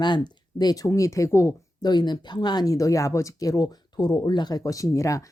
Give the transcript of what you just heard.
내 종이 되고 너희는 평안히 너희 아버지께로 도로 올라갈 것이니라.